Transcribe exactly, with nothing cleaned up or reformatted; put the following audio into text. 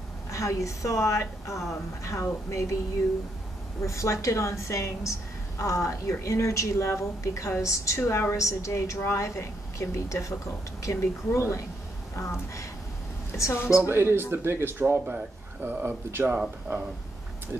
How you thought, um, how maybe you reflected on things, uh, your energy level, because two hours a day driving can be difficult, can be grueling. Um, so I was Well, it is the biggest drawback uh, of the job. Uh,